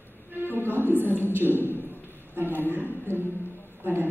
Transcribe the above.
Không có tự do dân chủ và đàn áp.